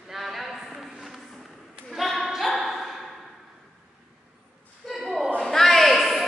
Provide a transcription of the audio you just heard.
No, no. Jump, jump. Good boy. Nice.